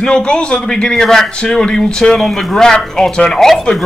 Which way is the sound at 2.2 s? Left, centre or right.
Centre.